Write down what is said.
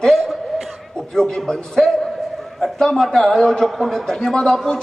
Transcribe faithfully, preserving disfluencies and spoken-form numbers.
ઉપયોગી બનશે. એટલા માટે આયોજકોને ધન્યવાદ આપું.